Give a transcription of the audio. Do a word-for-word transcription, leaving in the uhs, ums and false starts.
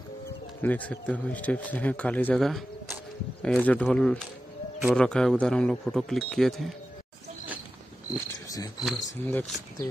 देख सकते हो इस टाइप से है खाली जगह। ये जो ढोल ढोल रखा है उधर हम लोग फोटो क्लिक किए थे। इस टाइप से पूरा सीन देख सकते हैं।